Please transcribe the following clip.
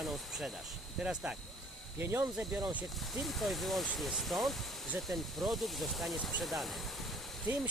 Sprzedaż. I teraz tak, pieniądze biorą się tylko i wyłącznie stąd, że ten produkt zostanie sprzedany. Tym